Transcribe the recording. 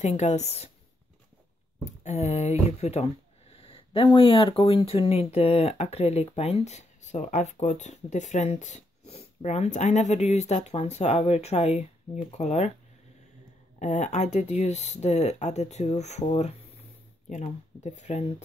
else you put on. Then we are going to need the acrylic paint. So I've got different brands. I never used that one, so I will try new color. I did use the other two for, you know, different.